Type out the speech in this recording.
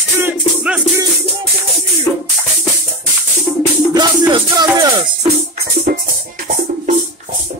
Let's get it. Come on, come on here. Gracias, gracias.